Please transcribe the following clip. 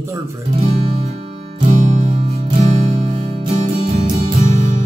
Third fret.